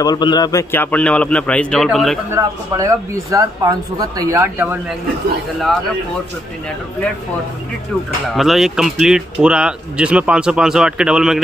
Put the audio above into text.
Double 15 पे क्या पड़ने वाला अपना प्राइस? डबल 15 15 आपको पड़ेगा 20,500 का तैयार, double magnet speaker लगा के, 450 नेटर प्लेट, 450 ट्यूटर लगा। मतलब ये कंप्लीट पूरा जिसमें 500 500 वाट के डबल मैग्नेट।